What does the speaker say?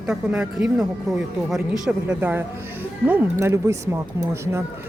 Так вона як рівного крою, то гарніше виглядає. Ну, на будь-який смак можна.